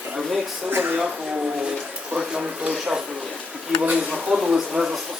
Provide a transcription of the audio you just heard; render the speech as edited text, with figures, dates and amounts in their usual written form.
До них силу ніяку протягом того часу, який вони знаходились, не застосовували.